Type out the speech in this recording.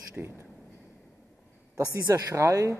Steht. Dass dieser Schrei